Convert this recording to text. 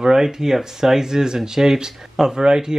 Variety of sizes and shapes, a variety